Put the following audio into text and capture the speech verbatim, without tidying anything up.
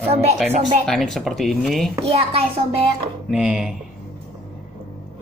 Sobek, sobek. Teknik, Teknik seperti ini. Iya, kayak sobek. Nih.